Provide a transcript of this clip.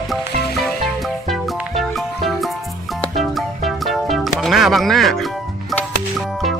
บังหน้าบังหน้า